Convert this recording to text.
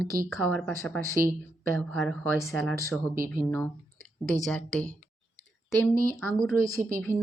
কি খাওয়ার পাশাপাশি ব্যবহার হয় স্যালাড সহ বিভিন্ন ডেজার্টে। তেমনি আঙুর রয়েছে বিভিন্ন।